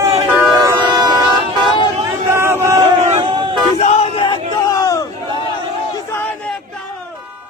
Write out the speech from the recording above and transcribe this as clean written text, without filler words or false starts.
किसान एकता, किसान एकता।